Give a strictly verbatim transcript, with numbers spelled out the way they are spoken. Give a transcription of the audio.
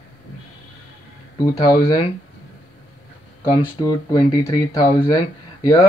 two thousand comes to twenty-three thousand. Here.